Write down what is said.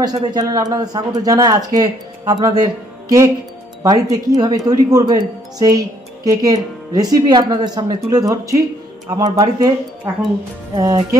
সাথে চ্যানেলে আপনাদের স্বাগত জানাই। আজকে আপনাদের কেক বাড়িতে কিভাবে তৈরি করবেন সেই কেকের রেসিপি আপনাদের সামনে তুলে ধরছি। আমার বাড়িতে এখন কেক।